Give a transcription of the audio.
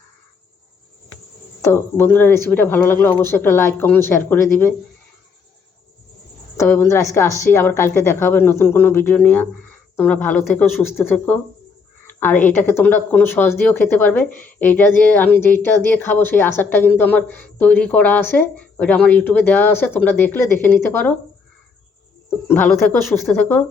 তো বন্ধুরা, রেসিপিটা ভালো লাগলে অবশ্যই একটা like, comment, share করে দিবে। তবে বন্ধুরা, আজকে আসছি, আবার কালকে দেখা হবে নতুন কোনো ভিডিও নিয়ে। তোমরা ভালো থেকো, সুস্থ থেকো। আর এটাকে তোমরা কোনো সস দিয়েও খেতে পারবে। এইটা যে আমি যেইটা দিয়ে খাবো সেই আচারটা কিন্তু আমার তৈরি করা আছে, ওইটা আমার ইউটিউবে দেওয়া আছে, তোমরা দেখলে দেখে নিতে পারো। ভালো থেকো, সুস্থ থেকো।